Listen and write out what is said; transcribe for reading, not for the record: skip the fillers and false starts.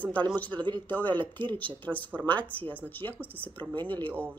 Znam da li možete da vidite ove leptiriće, transformacija, znači jako ste se promenili ovde.